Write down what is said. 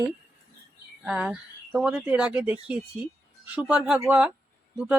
তোমাদের তো এর আগে দেখিয়েছি সুপার ভাগুয়া দুটো।